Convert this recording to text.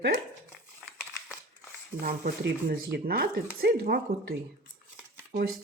Тепер нам потрібно з'єднати ці два кути. Ось.